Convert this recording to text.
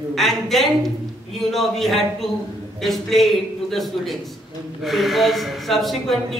And then, we had to display it to the students. So it was subsequently.